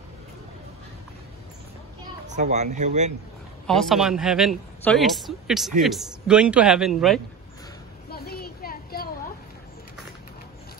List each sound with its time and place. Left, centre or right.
2.2 s speech: centre
3.6 s speech: centre
8.1 s a sound: left